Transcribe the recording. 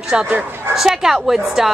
Shelter. Check out Woodstock.